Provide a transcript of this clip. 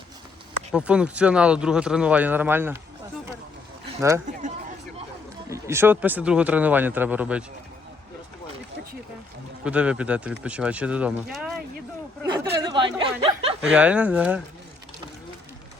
По функціоналу друге тренування нормально? Супер. Да? І що от після другого тренування треба робити? Відпочити. Куди ви підете відпочивати? Чи додому? Я їду на тренування. Реально, да?